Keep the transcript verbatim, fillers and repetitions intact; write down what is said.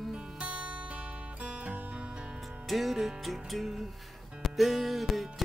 Do do do do do do.